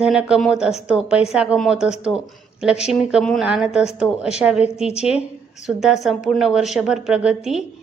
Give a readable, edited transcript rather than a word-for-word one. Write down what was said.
धन कमवत असतो, पैसा कमवत असतो, लक्ष्मी कमवून आणत असतो, अशा व्यक्तीचे सुद्धा संपूर्ण वर्षभर प्रगती.